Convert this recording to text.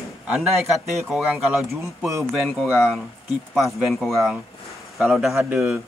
Andai kata korang kalau jumpa van korang, kipas van korang, kalau dah ada.